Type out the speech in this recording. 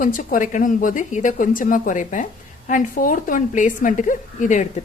கொஞ்சம் குறைக்கணும் போது இதை கொஞ்சமாக குறைப்பேன். And fourth one பிளேஸ்மெண்ட்டுக்கு இதை எடுத்துப்பேன்.